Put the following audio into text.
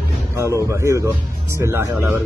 All over. Here we go. Bismillah.